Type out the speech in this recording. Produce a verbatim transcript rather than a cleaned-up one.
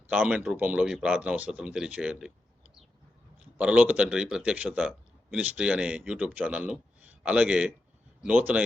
Comment రూపంలో మీ ప్రార్థన అవసరతలను తెలియచేయండి. పరలోక తండ్రి ప్రత్యక్షత మినిస్ట్రీ అనే యూట్యూబ్ ఛానల్ను, అలాగే నూతన.